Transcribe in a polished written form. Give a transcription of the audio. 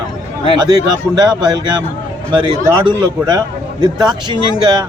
అదే కాకుండా పహల్గామ్ మరి దాడుల్లో కూడా నిర్దాక్షిణ్యంగా.